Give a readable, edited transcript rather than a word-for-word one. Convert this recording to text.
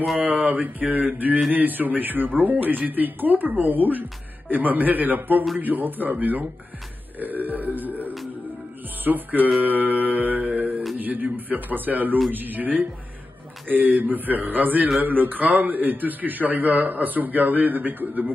Moi, avec du henné sur mes cheveux blonds, et j'étais complètement rouge. Et ma mère, elle a pas voulu que je rentre à la maison. Sauf que j'ai dû me faire passer à l'eau oxygénée et me faire raser le crâne et tout ce que je suis arrivé à sauvegarder de mon